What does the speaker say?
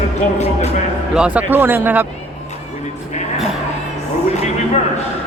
Call from the fans. รอสักครู่หนึ่งนะครับ Will it stand or will it be reversed?